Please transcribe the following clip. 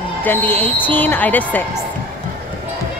Dundee 18, Ida 6.